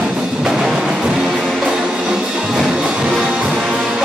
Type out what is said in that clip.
(no speech)